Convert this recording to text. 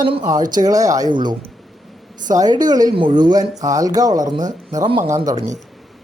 ആഴ്ചകളെ ആയുള്ളൂ. സൈഡുകളിൽ മുഴുവൻ ആൽഗ വളർന്ന് നിറം മങ്ങാൻ തുടങ്ങി.